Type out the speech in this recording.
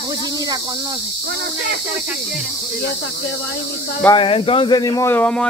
Cuchi ni la conoce. ¿Y esa que va a imitar? Vaya, entonces ni modo, vamos a